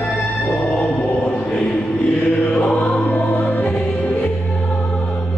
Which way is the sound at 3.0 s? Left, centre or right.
Left.